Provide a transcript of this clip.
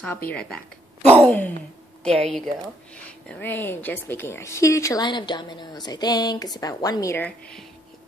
I'll be right back. Boom! There you go. Alright, just making a huge line of dominoes. I think it's about 1 meter.